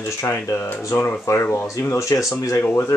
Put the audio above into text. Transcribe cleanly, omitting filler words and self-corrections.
Just trying to zone her with fireballs, even though she has some of these that go with her.